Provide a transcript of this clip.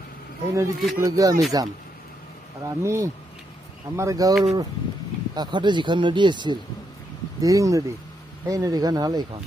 সেই নদীটোকলৈকে আমি যাম। আৰু আমি আমাৰ গাঁৱৰ কাষতে যিখন নদী আছিল, দিহিং নদী, সেই নদীখন হ'ল এইখন।